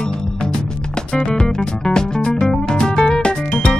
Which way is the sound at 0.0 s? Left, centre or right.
Centre.